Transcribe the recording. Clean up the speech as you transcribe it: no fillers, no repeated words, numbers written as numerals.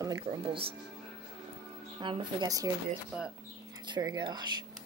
Stomach grumbles. I don't know if you guys hear this, but I swear to gosh.